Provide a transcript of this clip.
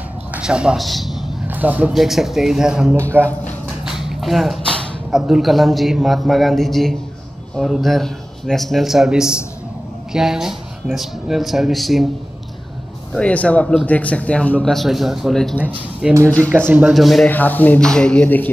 शाबाश। तो आप लोग देख सकते हैं इधर हम लोग का ना अब्दुल कलाम जी, महात्मा गांधी जी, और उधर नेशनल सर्विस क्या है वो, national service scheme. तो ये सब आप लोग देख सकते हैं हम लोग का छयदुआर कॉलेज में। ये म्यूजिक का सिंबल जो मेरे हाथ में भी है, ये देखिए।